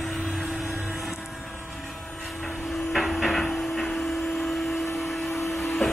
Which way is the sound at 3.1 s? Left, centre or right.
Centre.